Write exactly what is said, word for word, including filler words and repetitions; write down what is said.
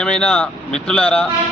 ఏమైనా మిత్రులారా.